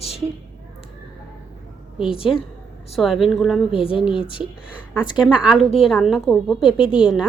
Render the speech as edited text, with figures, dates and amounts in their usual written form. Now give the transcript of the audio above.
এই যে সয়াবিনগুলো আমি ভেজে নিয়েছি। আজকে আমি আলু দিয়ে রান্না করব, পেঁপে দিয়ে না।